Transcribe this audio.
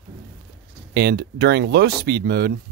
And during low speed mode,